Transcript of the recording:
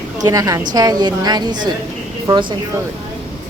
กินอาหารแช่เย็นง่ายที่สุด Frozen food.